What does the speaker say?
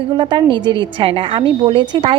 এগুলো তার নিজের ইচ্ছায় না, আমি বলেছি তাই।